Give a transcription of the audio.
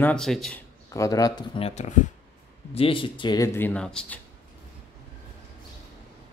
12 квадратных метров. 10-12.